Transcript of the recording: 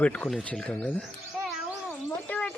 పెట్టుకునే చిలకం కదా. అవును, బొట్టు.